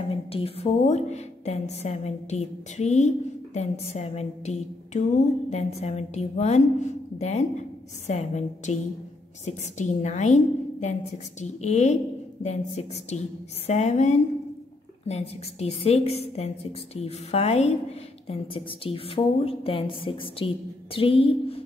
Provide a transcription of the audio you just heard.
74, then 73, then 72, then 71, then 70, 69, then 68, then 67, then 66, then 65, then 64, then 63,